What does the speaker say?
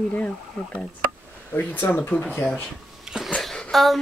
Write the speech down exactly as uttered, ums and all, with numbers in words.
We do. We have beds. Or you can sit on the poopy couch. Um.